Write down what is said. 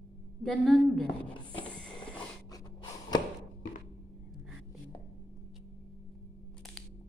Ganon, guys. Natin.